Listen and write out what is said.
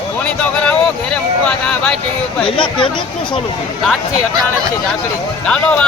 કોની તો કરાવો, ઘેરે મૂકવા જાય ભાઈ ટીવી ઉપર. પેલા કેદીકનું ચાલુ કર્યું? આજથી અટાણેથી જાગડી ચાલો.